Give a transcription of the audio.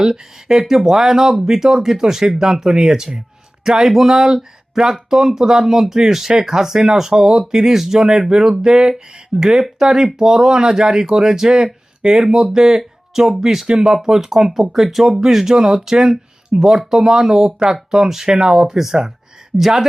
একটি ভয়ানক বিতর্কিত সিদ্ধান্ত নিয়েছে। ট্রাইব্যুনাল প্রাক্তন প্রধানমন্ত্রী শেখ হাসিনা সহ 30 জনের বিরুদ্ধে গ্রেপ্তারি পরোয়ানা জারি করেছে। এর মধ্যে 24 কিংবা কমপক্ষে 24 জন হচ্ছেন বর্তমান ও প্রাক্তন সেনা অফিসার, যাদের